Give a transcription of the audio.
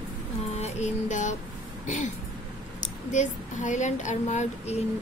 In the These highland are marked in